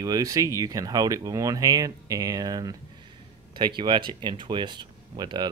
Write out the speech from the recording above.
Uoozee, you can hold it with one hand and take your ratchet and twist with the other.